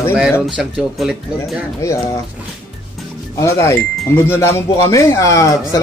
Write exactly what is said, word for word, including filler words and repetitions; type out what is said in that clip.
Mayroon siyang chocolate float dyan. Okay, ah. Ano tay? Hanggang na lamang po kami. Ah, sa